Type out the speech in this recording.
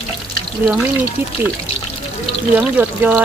เหลืองไม่มีทิฏฐิ เหลืองหยดย้อย